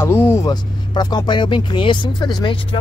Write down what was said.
Luvas, para ficar um painel bem clean. Esse, infelizmente, tivemos